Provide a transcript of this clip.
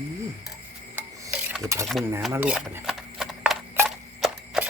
เก็บผักบุ้งนามาลวกกันนะ